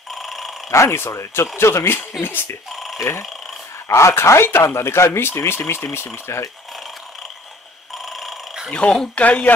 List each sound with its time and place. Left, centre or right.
0.1 s telephone bell ringing: centre
0.7 s speech: left
2.2 s speech: left
2.7 s telephone bell ringing: centre
3.0 s speech: left
6.2 s speech: left
7.9 s a sound: centre
8.6 s speech: centre
9.2 s speech: left